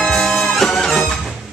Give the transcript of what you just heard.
(no speech)